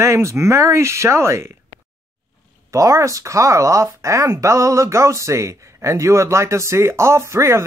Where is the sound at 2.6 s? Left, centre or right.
Right.